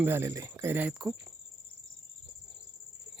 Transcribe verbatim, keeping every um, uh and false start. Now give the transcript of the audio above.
आंबे आलेले, कैऱ्या आहेत खूप.